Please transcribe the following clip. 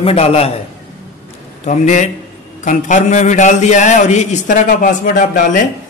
में डाला है, तो हमने कंफर्म में भी डाल दिया है। और ये इस तरह का पासवर्ड आप डालें।